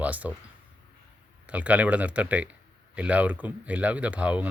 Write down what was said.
വാസ്തവം. തൽക്കാലം ഇവിടെ നിർത്തട്ടെ. എല്ലാവർക്കും എല്ലാവിധ ഭാവങ്ങളും.